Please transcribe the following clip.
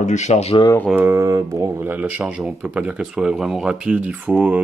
Du chargeur, bon, voilà, la charge, on peut pas dire qu'elle soit vraiment rapide, il faut